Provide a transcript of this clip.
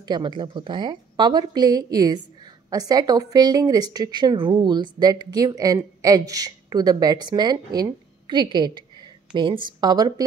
क्या मतलब होता है? Power play is a set of fielding restriction rules that give an edge to the batsman in cricket. Means power play.